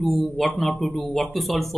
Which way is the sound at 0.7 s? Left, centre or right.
Centre.